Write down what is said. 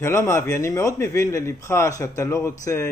שלום אבי, אני מאוד מבין ללבך שאתה לא רוצה.